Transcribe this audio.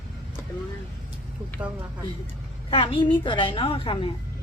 ถูกต้องแล้วค่ะ ค่ะมีตัวใดเนาะค่ะแม่